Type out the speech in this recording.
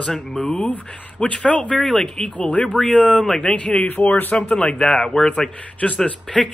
Doesn't move, which felt very like Equilibrium, like 1984, something like that, where it's like just this picture.